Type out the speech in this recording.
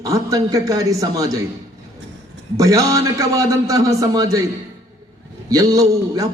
ಆತಂಕಕಾರಿ ಸಮಾಜ ಇದು, ಭಯಾನಕವಾದಂತಹ ಸಮಾಜ ಇದು. ಎಲ್ಲವೂ.